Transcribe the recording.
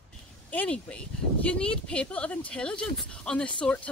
Anyway, you need people of intelligence on this sort.